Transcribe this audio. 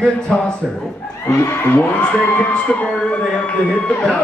Good tosser. Once they catch the burger, they have to hit the bell.